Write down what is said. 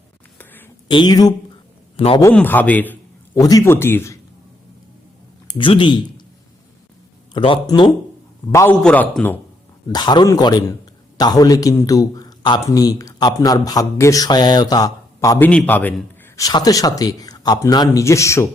এইরূপ নবম ভাবের অধিপতির যদি রত্ন বা উপরত্ন ধারণ করেন, তাহলে কিন্তু আপনি আপনার ভাগ্যের সহায়তা পাবেনই পাবেন, সাথে সাথে আপনার নিজস্ব।